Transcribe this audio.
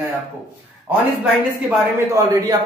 है आपको। On his blindness के बारे में तो ऑलरेडी आप।